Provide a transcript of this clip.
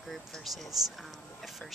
Group versus a first.